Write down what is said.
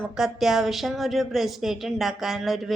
നമുക്ക് അത്യാവശ്യം ഒരു ബ്രേസ്ലെറ്റ് ഉണ്ടാക്കാനുള്ള ഒരു.